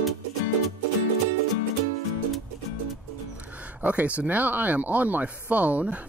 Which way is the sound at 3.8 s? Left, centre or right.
Right.